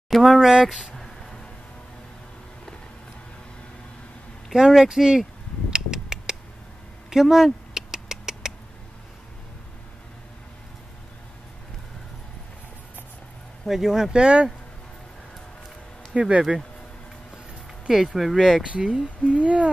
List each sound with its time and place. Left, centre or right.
0.1 s speech: centre
0.9 s a sound: centre
4.5 s speech: centre
5.7 s a sound: centre
7.1 s rodents: centre
13.7 s speech: centre
16.2 s speech: right
17.8 s speech: centre
18.6 s speech: centre